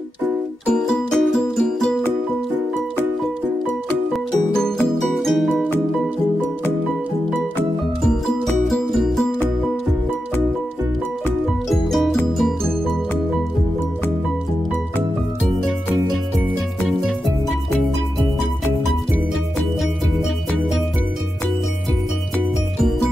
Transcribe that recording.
(no speech)